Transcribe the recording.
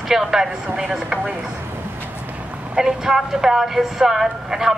Killed by the Salinas police. And he talked about his son and how